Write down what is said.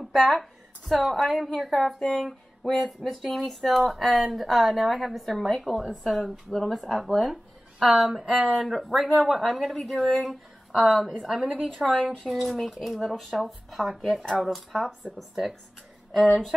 Back. So I am here crafting with Miss Jamie still, and now I have Mr. Michael instead of little Miss Evelyn. And right now what I'm going to be doing is I'm going to be trying to make a little shelf pocket out of popsicle sticks and show.